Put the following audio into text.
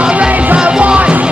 Reason why.